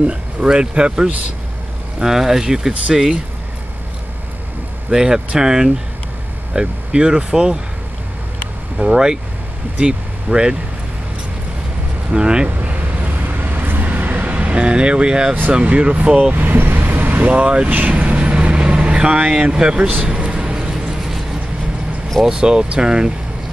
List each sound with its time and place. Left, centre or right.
0.0 s speech: right
2.0 s speech: centre
4.9 s speech: centre
8.7 s speech: right
12.1 s speech: right
12.6 s vehicle: right
14.2 s speech: right
16.5 s vehicle: right
17.3 s speech: right
17.7 s vehicle: right
19.4 s speech: right
20.2 s a sound: right
21.0 s vehicle: centre
22.3 s speech: right